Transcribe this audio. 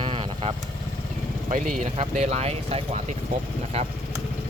นะครับ ไฟหรี่นะครับ daylight ซ้ายขวาติดครบนะครับ